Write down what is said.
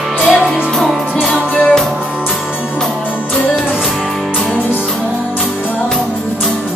Left his hometown girl in a cloud of dust, and his son.